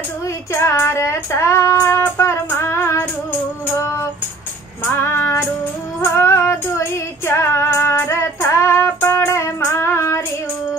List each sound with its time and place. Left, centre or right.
0.2 s child singing: left
4.8 s female singing: left